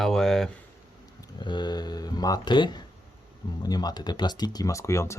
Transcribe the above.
Białe maty, nie maty, te plastiki maskujące.